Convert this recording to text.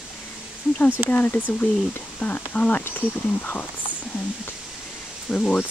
Sometimes regarded as a weed, but I like to keep it in pots and rewards.